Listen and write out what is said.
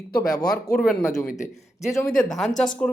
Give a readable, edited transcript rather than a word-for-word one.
ব্যবহার করবেন না জমিতে। যে জমিতে ধান চাষ করবেন।